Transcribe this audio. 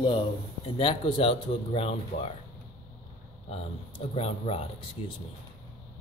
Low, and that goes out to a ground bar, a ground rod, excuse me.